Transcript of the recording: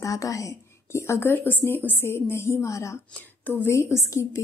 बताता है कि अगर उसने उसे नहीं मारा तो वे उसकी।